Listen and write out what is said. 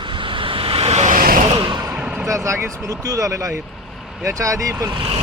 पडून तिचा जागीच मृत्यू झालेला आहे. याच्या आधी पण.